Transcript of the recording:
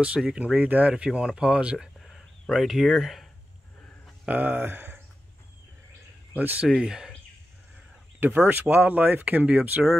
So you can read that if you want to pause it right here. Let's see. Diverse wildlife can be observed.